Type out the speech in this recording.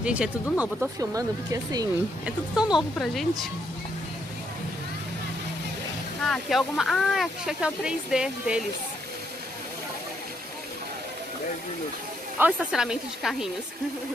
Gente, é tudo novo. Eu tô filmando porque, assim, é tudo tão novo pra gente. Ah, aqui é alguma... Ah, acho que aqui é o 3D deles. 10 minutos. Olha o estacionamento de carrinhos.